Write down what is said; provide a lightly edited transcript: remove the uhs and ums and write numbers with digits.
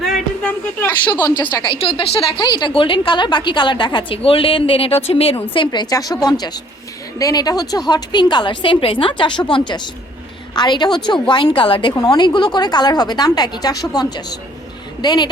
এটার দাম কত? 450 টাকা। একটু ওই পাশটা দেখাই, এটা গোল্ডেন কালার, বাকি কালার দেখাচ্ছি। গোল্ডেন, দেন এটা হচ্ছে maroon, same price 450। দেন এটা হচ্ছে hot pink colour, same price না, 450। আর এটা হচ্ছে ওয়াইন কালার, দেখুন অনেকগুলো করে কালার হবে, দামটা কি 450। দেন এটা।